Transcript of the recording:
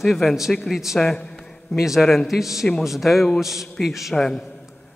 W encyklice Miserentissimus Deus pisze: